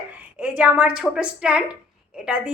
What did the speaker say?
এই যে আমার ছোট স্ট্যান্ড, এটা দিয়ে।